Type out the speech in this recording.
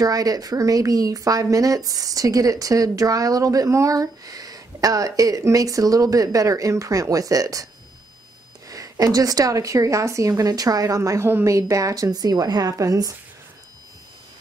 Dried it for maybe 5 minutes to get it to dry a little bit more. It makes it a little bit better imprint with it. And just out of curiosity, I'm going to try it on my homemade batch and see what happens.